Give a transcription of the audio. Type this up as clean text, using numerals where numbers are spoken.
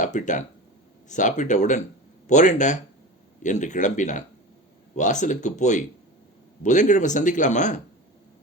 சாப்பிட்டான். சாப்பிட்டவுடன் போறேண்டா என்று கிளம்பினான். வாசலுக்கு போய், புதன்கிழமை சந்திக்கலாமா?